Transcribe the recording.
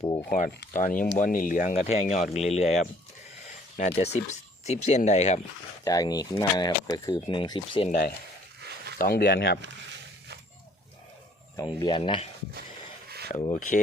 ปลูกฮอดตอนนี้ยังบ่นี่เหลืองก็แทงยอดเรื่อยๆครับ น่าจะ10เส้นได้ครับ จากนี้ขึ้นมานะครับ ก็คือ1 10เส้นได้2 เดือนครับ2 เดือนนะ โอเค